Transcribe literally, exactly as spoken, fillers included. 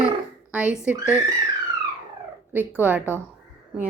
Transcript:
ഐസിട്ട് വിൽക്കുക കേട്ടോ.